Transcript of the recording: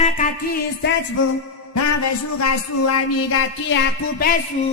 Que instante vou. Não vai julgar sua amiga que a culpa é sua.